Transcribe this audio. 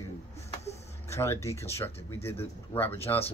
Kind of deconstruct it. We did the Robert Johnson.